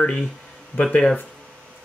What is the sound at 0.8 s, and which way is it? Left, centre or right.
Speech, left.